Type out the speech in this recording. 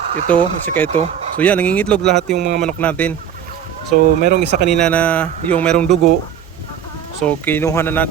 Ito, at saka ito. So yan, nangingitlog lahat yung mga manok natin. So merong isa kanina na yung merong dugo. So kinuha na natin.